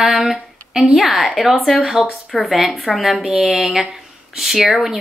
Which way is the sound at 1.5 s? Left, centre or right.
Centre.